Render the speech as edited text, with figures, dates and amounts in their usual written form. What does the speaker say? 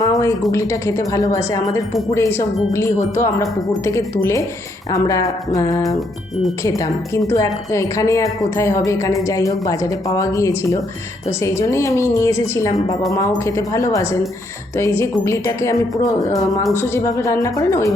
মাও এই গুগলিটা খেতে ভালোবাসে। আমাদের পুকুরে এইসব গুগলি হতো, আমরা পুকুর থেকে তুলে আমরা খেতাম। কিন্তু এখানে আর কোথায় হবে, এখানে যাই হোক বাজারে পাওয়া গিয়েছিল, তো সেই জন্যেই আমি নিয়ে এসেছিলাম। বাবা মাও খেতে ভালোবাসেন। তো এই যে গুগলিটাকে আমি পুরো মাংস যেভাবে রান্না করে না, ওই।